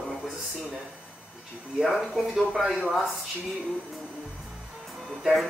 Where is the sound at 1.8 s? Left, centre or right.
Centre.